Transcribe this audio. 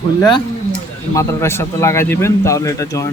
খুললে মাথাটার সাথে লাগাই দিবেন, তাহলে এটা জয়েন্ট।